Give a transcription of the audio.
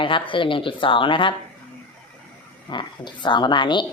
นะครับ คือ 1.2 นะครับ 1.2 ประมาณนี้